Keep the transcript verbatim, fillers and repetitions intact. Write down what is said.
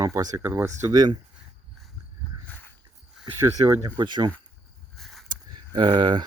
Пасіка двадцять один. Що сьогодні хочу е,